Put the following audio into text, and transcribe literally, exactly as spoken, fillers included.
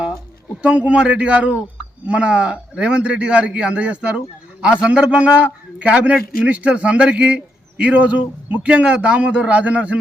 ఉత్తమ్ కుమార్ రెడ్డి గారు మన రేవంత్ రెడ్డి గారికి అందజేస్తారు. ఆ సందర్భంగా క్యాబినెట్ మినిస్టర్స్ అందరికీ ఈరోజు ముఖ్యంగా దామోదర్ రాజనరసింహ.